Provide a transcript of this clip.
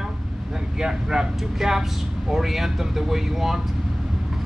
Then grab two caps, orient them the way you want.